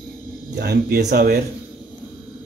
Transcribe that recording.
Ya empieza a ver.